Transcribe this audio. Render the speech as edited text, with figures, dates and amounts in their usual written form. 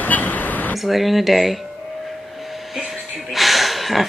It's later in the day. I